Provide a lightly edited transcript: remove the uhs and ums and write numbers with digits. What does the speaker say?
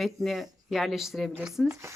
Metni yerleştirebilirsiniz.